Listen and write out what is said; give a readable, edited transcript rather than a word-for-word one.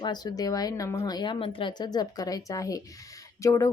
वासुदेवाय नमः या मंत्राचा जप करायचा आहे. जेवढं.